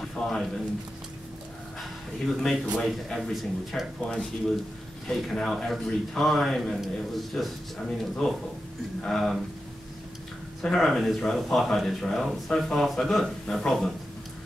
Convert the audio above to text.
And he was made to wait at every single checkpoint. He was taken out every time, and it was just, I mean, it was awful. So here I'm in Israel, apartheid Israel. So far, so good, no problems.